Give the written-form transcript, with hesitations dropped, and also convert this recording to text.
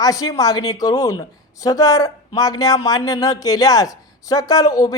अशी मागणी करून सदर मागण्या मान्य न केल्यास सकल ओबीसी.